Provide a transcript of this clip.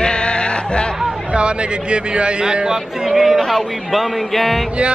Got my nigga Gibby right here. Mac Guap TV, you know how we bumming gang. You know